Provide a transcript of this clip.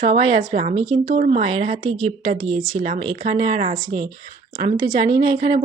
সবাই আসবে। আমি কিন্তু ওর মায়ের হাতেই গিফটটা দিয়েছিলাম, এখানে আর আসিনি। আমি তো জানি না এখানে।